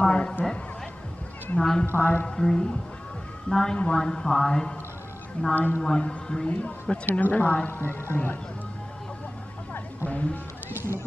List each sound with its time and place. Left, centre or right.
0.0 s a sound: centre
1.6 s a woman's voice: centre
2.0 s a woman's voice: left
2.3 s a woman's voice: centre
5.5 s a woman's voice: left
5.8 s a woman's voice: centre; by 8.4 s left
10.0 s a woman's voice: left